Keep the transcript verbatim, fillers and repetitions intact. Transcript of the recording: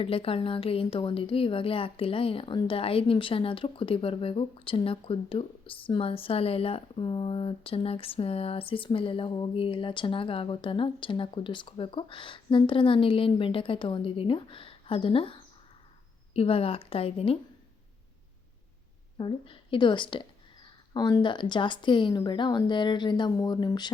ಕಡಲೆಕಾಳನ್ನಾಗಲಿ ಏನು ತೊಗೊಂಡಿದ್ವಿ ಇವಾಗಲೇ ಹಾಕ್ತಿಲ್ಲ. ಒಂದು ಐದು ನಿಮಿಷನಾದರೂ ಕುದಿ ಬರಬೇಕು. ಚೆನ್ನಾಗಿ ಕುದ್ದು ಮಸಾಲೆ ಎಲ್ಲ ಚೆನ್ನಾಗಿ ಹಸಿ ಸ್ಮೆಲ್ಲೆಲ್ಲ ಹೋಗಿ ಎಲ್ಲ ಚೆನ್ನಾಗಿ ಆಗೋ ತನಕ ಚೆನ್ನಾಗಿ ಕುದಿಸ್ಕೋಬೇಕು. ನಂತರ ನಾನು ಇಲ್ಲೇನು ಬೆಂಡೆಕಾಯಿ ತೊಗೊಂಡಿದ್ದೀನೋ ಅದನ್ನು ಇವಾಗ ಹಾಕ್ತಾಯಿದ್ದೀನಿ ನೋಡಿ. ಇದು ಅಷ್ಟೇ, ಒಂದು ಜಾಸ್ತಿ ಏನು ಬೇಡ, ಒಂದು ಎರಡರಿಂದ ಮೂರು ನಿಮಿಷ.